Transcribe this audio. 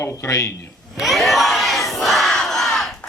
Україні!